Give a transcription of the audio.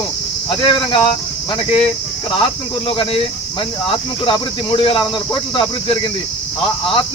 అదేవిధంగా మనకి ఇక్కడ ఆత్మకూరులో కానీ ఆత్మకూరు అభివృద్ధి 3,600 కోట్లతో అభివృద్ధి జరిగింది.